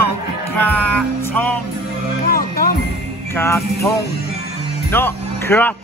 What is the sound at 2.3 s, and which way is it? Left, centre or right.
Music, left.